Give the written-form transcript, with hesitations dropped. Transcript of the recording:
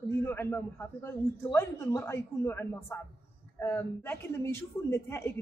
دي نوعا ما محافظة، وتواجد المرأة يكون نوعا ما صعب، لكن لما يشوفوا النتائج.